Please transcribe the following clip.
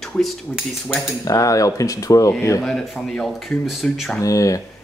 Twist with this weapon. Ah, the old pinch and twirl. Yeah, I learned it from the old Kama Sutra. Yeah.